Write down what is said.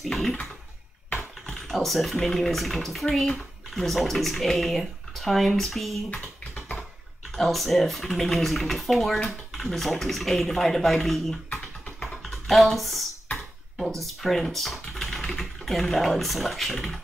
B. Else if menu is equal to 3, result is A times B. Else if menu is equal to 4, result is A divided by B. Else, we'll just print invalid selection.